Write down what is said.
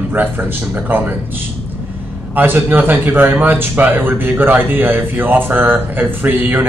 Reference in the comments. I said, no, thank you very much, but it would be a good idea if you offer a free unit.